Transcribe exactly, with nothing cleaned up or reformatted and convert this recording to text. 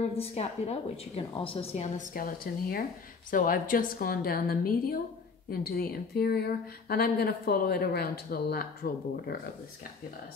Of the scapula, which you can also see on the skeleton here. So I've just gone down the medial into the inferior, and I'm gonna follow it around to the lateral border of the scapula.